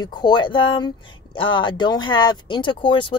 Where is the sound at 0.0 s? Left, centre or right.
Centre.